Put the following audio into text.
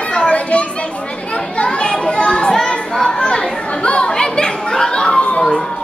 Sorry.